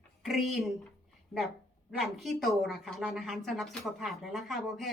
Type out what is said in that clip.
คลีนแบบร้านคีโตนะคะร้านอาหารสำหรับสุขภาพและราคาบ่แพง